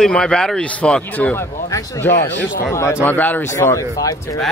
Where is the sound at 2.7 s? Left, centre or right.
Left.